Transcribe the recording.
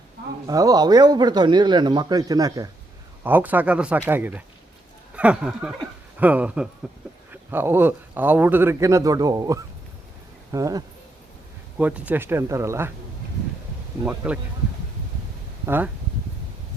ಅವು ಅವ್ಯಾವು ಬಿಡ್ತಾವೆ ನೀರ್ಲೇನು ಮಕ್ಕಳಿಗೆ ತಿನ್ನೋಕೆ. ಅವಕ್ಕೆ ಸಾಕಾದ್ರೆ ಸಾಕಾಗಿದೆ. ಅವು ಆ ಹುಡುಗರಿಗಿನ್ನ ದೊಡ್ಡವು ಅವು. ಹಾಂ, ಕೋತಿ ಚೇಷ್ಟೆ ಅಂತಾರಲ್ಲ ಮಕ್ಕಳಿಗೆ. ಹಾಂ.